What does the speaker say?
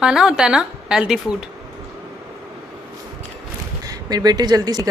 खाना होता है ना हेल्दी फूड। मेरी बेटी जल्दी से।